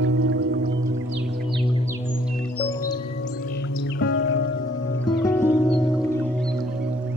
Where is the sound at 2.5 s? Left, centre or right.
Centre.